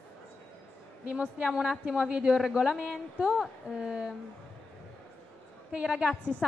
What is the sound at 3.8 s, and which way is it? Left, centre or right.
Speech, centre.